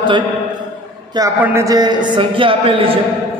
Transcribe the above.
થઈ કે આપણને જે સંખ્યા આપેલી છે.